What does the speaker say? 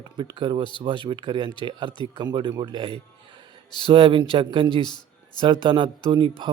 मिटकर व सुभाष मिटकर यांचे आर्थिक कंबरडे मोडले आहे. सोयाबीनच्या गंजी जळताना दोन्ही भाऊ.